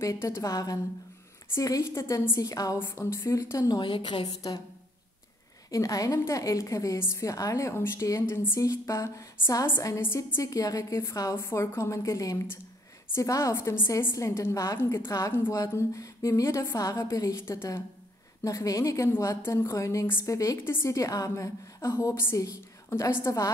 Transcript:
Gebettet waren. Sie richteten sich auf und fühlten neue Kräfte. In einem der LKWs, für alle Umstehenden sichtbar, saß eine 70-jährige Frau vollkommen gelähmt. Sie war auf dem Sessel in den Wagen getragen worden, wie mir der Fahrer berichtete. Nach wenigen Worten Grönings bewegte sie die Arme, erhob sich, und als der Wagen